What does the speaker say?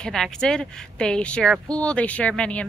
Connected. They share a pool, they share many